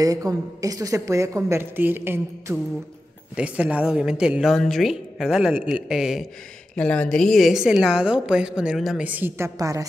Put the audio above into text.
Esto se puede convertir en tu, de este lado obviamente, laundry, ¿verdad? La lavandería, y de ese lado puedes poner una mesita para